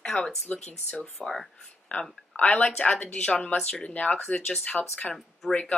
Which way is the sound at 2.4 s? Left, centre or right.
Left.